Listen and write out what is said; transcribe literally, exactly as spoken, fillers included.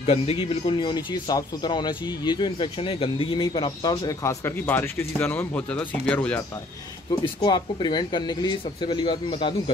गंदगी बिल्कुल नहीं होनी चाहिए, साफ़ सुथरा होना चाहिए। ये जो इन्फेक्शन है गंदगी में ही पनपता है और खासकर कि बारिश के सीज़नों में बहुत ज़्यादा सीवियर हो जाता है। तो इसको आपको प्रिवेंट करने के लिए सबसे पहली बात मैं बता दूँ।